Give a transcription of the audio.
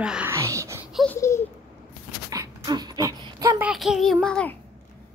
Come back here, you mother.